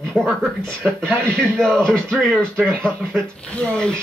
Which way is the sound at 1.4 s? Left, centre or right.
Centre.